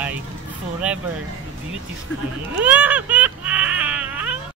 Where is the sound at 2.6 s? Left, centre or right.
Centre.